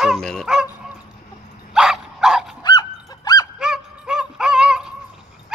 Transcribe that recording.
For a minute.